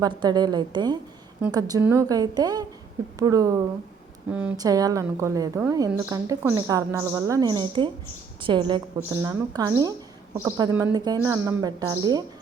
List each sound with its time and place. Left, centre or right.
0.0 s a woman's voice: centre